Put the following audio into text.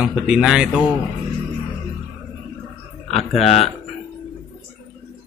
Betina itu agak.